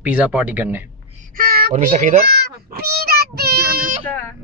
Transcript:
Pizza party करने। और mister किधर?